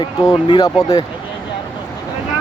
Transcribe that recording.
একটু নিরাপদে।